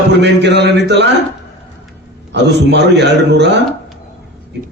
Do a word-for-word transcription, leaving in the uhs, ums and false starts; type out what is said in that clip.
Main canal ಏನಿತ್ತಲ್ಲ, ಅದು ಸುಮಾರು ಎರಡು ನೂರ.